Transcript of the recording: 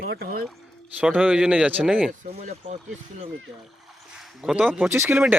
Short হয়। Short হয়ে ওই জন্য যাচ্ছেন নাকি? 25 কিলোমিটার। কত? 25 কিলোমিটার?